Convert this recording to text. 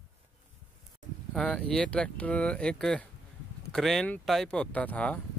ये ट्रैक्टर एक crane type होता था।